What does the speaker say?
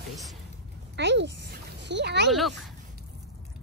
Please. Ice. See ice. Oh, look.